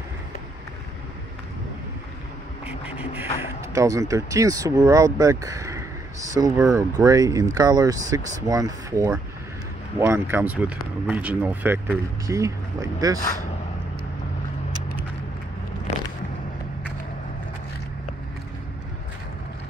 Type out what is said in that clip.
2013 Subaru Outback, silver or gray in color, 6141, comes with original factory key like this.